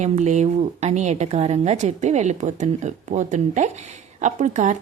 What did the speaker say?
లేవు అని ఎటకారంగా చెప్పి పోతుంటే అప్పుడు.